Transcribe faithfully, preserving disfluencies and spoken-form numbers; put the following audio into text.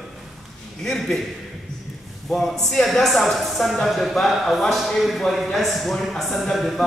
Little bit. But see, that's I stand up the back. I watch everybody that's going. I stand up the back.